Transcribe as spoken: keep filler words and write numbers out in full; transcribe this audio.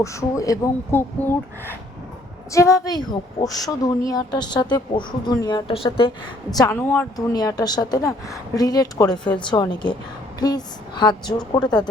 পশু এবং কুকুর যেভাবেই হোক, পোষ্য দুনিয়াটার সাথে, পশু দুনিয়াটার সাথে, জানোয়ার দুনিয়াটার সাথে না রিলেট করে ফেলছে অনেকে। প্লিজ হাত জোর করে তাদের।